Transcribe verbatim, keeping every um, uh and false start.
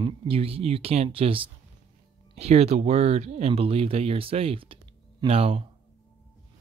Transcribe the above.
You, you can't just hear the word and believe that you're saved. Now,